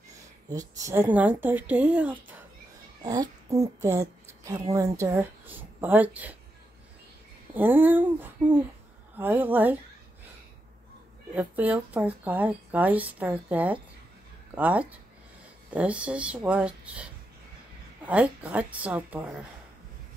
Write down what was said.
It's another day of Advent calendar, but in the highlight, if you forgot, guys forget, got, this is what I got so far.